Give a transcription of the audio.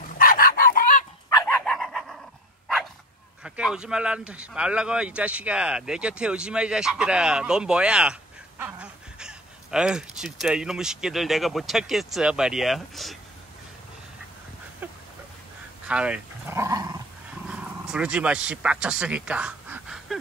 가까이 오지 말라고 이 자식아. 내 곁에 오지 마 이 자식들아. 넌 뭐야? 아유 진짜 이놈의 새끼들 내가 못 찾겠어 말이야. 가을 부르지 마 씨, 빡쳤으니까.